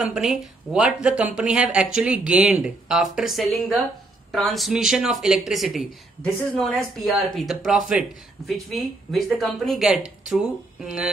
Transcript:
Company, what the company have actually gained after selling the transmission of electricity. This is known as PRP, the profit which the company get through.